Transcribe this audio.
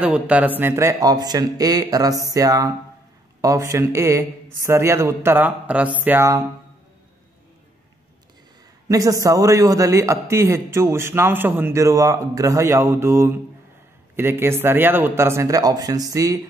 ಉತ್ತರ ಸ್ನೇಹಿತರೆ option A Russia. Option A ಸರಿಯಾದ ಉತ್ತರ ರಷ್ಯಾ. ನೆಕ್ಸ್ಟ್, ಸೌರವ್ಯೂಹದಲ್ಲಿ ಅತಿ ಹೆಚ್ಚು ಉಷ್ಣಾಂಶ ಹೊಂದಿರುವ ಗ್ರಹ ಯಾವುದು? ಇದಕ್ಕೆ ಸರಿಯಾದ ಉತ್ತರ ಸ್ನೇಹಿತರೆ ಆಪ್ಷನ್ ಸಿ.